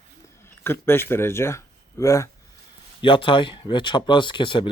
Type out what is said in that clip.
45 derece ve yatay ve çapraz kesebilirsiniz.